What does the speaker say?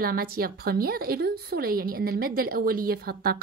La matière première est le soleil، يعني أن المادة الأولية في الطاقة.